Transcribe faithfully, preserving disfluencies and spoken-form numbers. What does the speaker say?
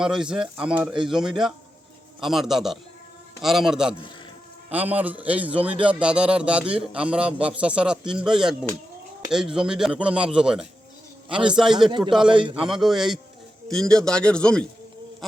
আমার হয়েছে আমার এই জমিটা আমার দাদার আর আমার দাদি। আমার এই জমিটা দাদার আর দাদির, আমরা বাপসা ছাড়া তিন ভাই এক বোন। এই জমিটা কোনো মাপজোপ হয় নাই। আমি চাই যে টোটাল এই আমাকে এই তিনটে দাগের জমি।